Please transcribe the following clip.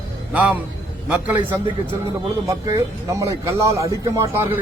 நாம் மக்களை சந்திக்க செல்கின்ற பொழுது மக்கள் நம்மளை கல்லால் அடிக்க மாட்டார்கள்.